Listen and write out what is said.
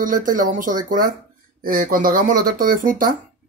Violeta y la vamos a decorar. Cuando hagamos la tarta de fruta.